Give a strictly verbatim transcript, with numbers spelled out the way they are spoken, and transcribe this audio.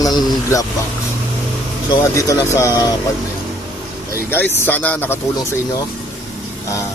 Ng glove box. So, andito lang sa part na yan. Okay guys, sana nakatulong sa inyo. Ah,